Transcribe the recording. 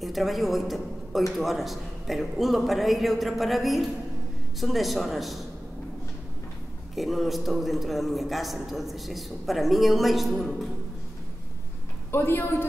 Eu traballo 8 horas, pero unha para ir e outra para vir, son 10 horas que non estou dentro da miña casa, entonces eso para min é o máis duro. O día 8.